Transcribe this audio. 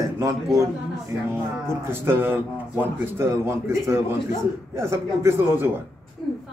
Not put, put crystal, one crystal, one crystal, one crystal. Yeah, some people crystal also what.